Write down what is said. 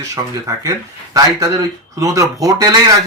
সঙ্গে থাকেন, তাই তাদের ওই শুধুমাত্র ভোট এলেই রাজনীতি।